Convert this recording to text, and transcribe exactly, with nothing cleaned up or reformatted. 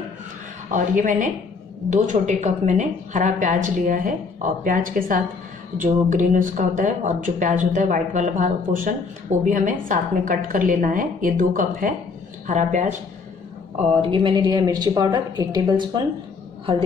और ये मैंने दो छोटे कप मैंने हरा प्याज लिया है और प्याज के साथ जो ग्रीन उसका होता है और जो प्याज होता है वाइट वाला बाहर पोर्शन, वो भी हमें साथ में कट कर लेना है। ये दो कप है हरा प्याज। और ये मैंने लिया है मिर्ची पाउडर एक टेबलस्पून, हल्दी।